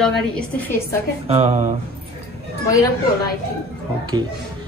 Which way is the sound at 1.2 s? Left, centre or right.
Right.